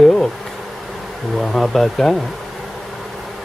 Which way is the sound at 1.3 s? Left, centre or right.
Centre.